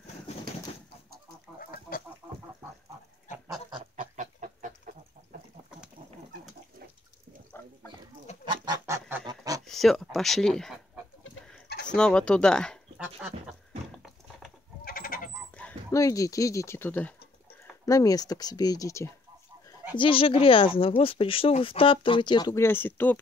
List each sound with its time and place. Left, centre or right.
1.6 s chicken: left
3.3 s goose: centre
3.9 s chicken: right
8.3 s goose: left
8.6 s goose: centre
9.7 s speech: centre
11.9 s speech: centre
13.5 s a sound: centre
14.9 s goat: left
15.5 s speech: centre